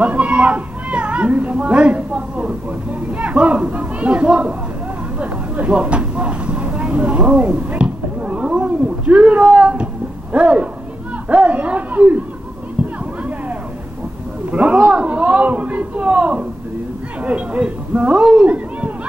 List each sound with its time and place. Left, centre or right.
0.0 s a man's voice: right
5.2 s vehicle: right
10.3 s a man's voice: right
14.5 s a man's voice: right
18.2 s speech: centre